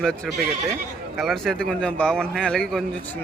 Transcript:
వచ్చేటప్పటికైతే colours అయితే కొంచెం బాగుంటున్నాయి. అలాగే కొంచెం.